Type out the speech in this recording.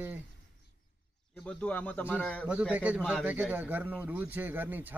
એ બધું આમાં તમારે બધું પેકેજમાં, પેકેજ, ઘરનું દૂધ છે, ઘરની.